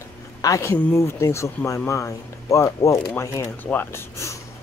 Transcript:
I can move things with my mind. Or, well, with my hands. Watch.